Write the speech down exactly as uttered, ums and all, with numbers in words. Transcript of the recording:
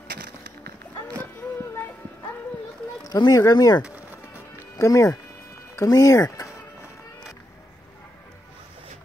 I'm looking like I'm look like Come here, come here. Come here. Come here.